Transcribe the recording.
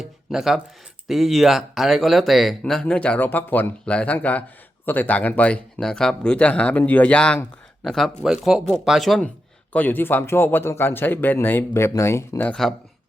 นะครับ ตีเหยื่ออะไรก็แล้วแต่นะเนื่องจากเราพักผ่อนหลายท่านก็แตกต่างกันไปนะครับ หรือจะหาเป็นเหยื่อยางนะครับ ไว้เคาะพวกปลาช่อนก็อยู่ที่ความชอบว่าต้องการใช้แบรนด์ไหนแบบไหนนะครับ